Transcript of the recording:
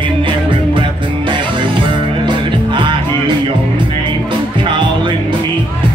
In every breath and every word, I hear your name calling me.